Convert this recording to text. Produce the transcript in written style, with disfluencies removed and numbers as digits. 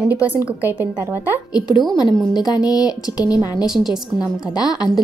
70% cook అయిపోయిన తర్వాత ఇప్పుడు మనం ముందుగానే చికెన్ని మ్యారినేషన్ చేసుకున్నాం కదా, అందులో.